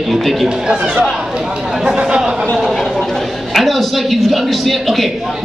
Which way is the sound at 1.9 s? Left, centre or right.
Centre.